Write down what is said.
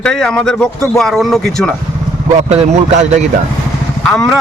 এটাই আমাদের বক্তব্য, আর অন্য কিছু না। আপনাদের মূল কাজটা কিটা? আমরা।